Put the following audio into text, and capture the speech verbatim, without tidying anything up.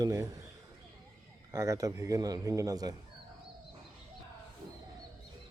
আগাটা ভেঙে না ভেঙে না যায়।